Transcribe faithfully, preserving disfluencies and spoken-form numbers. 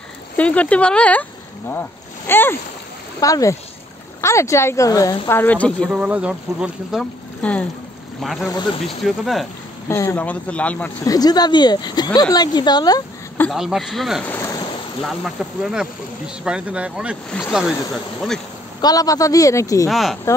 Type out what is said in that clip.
তুমি করতে পারবে? না। এ পারবে, আরে ট্রাই করবে, পারবে ঠিকই। ছোটবেলায় যখন ফুটবল খেলতাম, হ্যাঁ, মাঠের মধ্যে বৃষ্টি হতো না, বৃষ্টি হলে আমাদের তো লাল মাঠ ছিল, জুতা দিয়ে নাকি তাহলে? লাল মাঠ ছিল না, লাল মাঠটা পুরো না বৃষ্টি পানিতে না অনেক পিছলা হয়ে যেত আর কি, অনেক। কলা পাতা দিয়ে নাকি? না।